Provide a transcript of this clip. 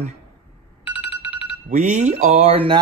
We are now.